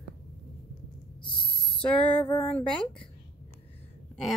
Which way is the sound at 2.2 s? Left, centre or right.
Left.